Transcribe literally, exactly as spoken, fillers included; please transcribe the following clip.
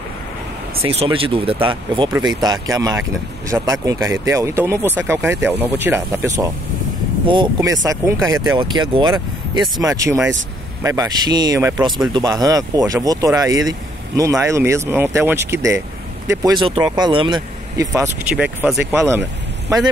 Sem sombra de dúvida, tá? Eu vou aproveitar que a máquina já tá com o carretel, então não vou sacar o carretel, não vou tirar, tá, pessoal? Vou começar com o carretel aqui agora. Esse matinho mais, mais baixinho, mais próximo ali do barranco, pô, já vou torar ele no nylon mesmo, até onde que der. Depois eu troco a lâmina e faço o que tiver que fazer com a lâmina. Mas